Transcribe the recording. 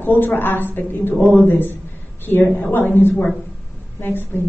Cultural aspect into all of this here, well, in his work. Next, please.